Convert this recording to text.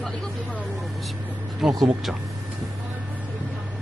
이거 들고 나오는 거 싶어. 어, 그거 먹자.